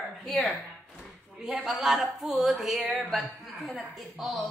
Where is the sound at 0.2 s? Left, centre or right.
Centre.